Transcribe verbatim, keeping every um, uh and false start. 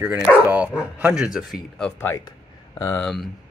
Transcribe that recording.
You're gonna install hundreds of feet of pipe. Um,